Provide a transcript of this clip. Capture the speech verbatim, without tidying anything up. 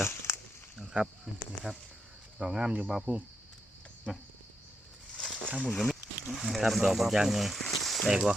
นะครับ นี่ครับ ดอกงามอยู่บ่าวพุ่ม มา ทางบุญก็มี ครับดอกบักยางไงได้บ่